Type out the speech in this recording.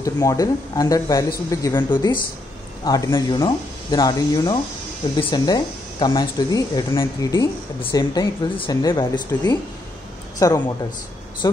Module, and that values will be given to this Arduino Uno. Then Arduino Uno will be send a commands to the 809 3D. At the same time, it will send a values to the servo motors. So